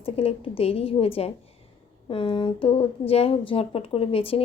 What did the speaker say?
গেলে একটু দেরি হয়ে যায়। তো যাই হোক, ঝটপট করে বেছে।